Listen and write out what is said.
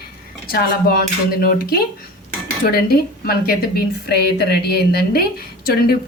చాలా బాగుంటుంది నోటికి. చూడండి, మనకైతే బీన్స్ ఫ్రై అయితే రెడీ అయిందండి. చూడండి.